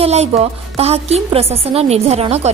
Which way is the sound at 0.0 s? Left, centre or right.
Right.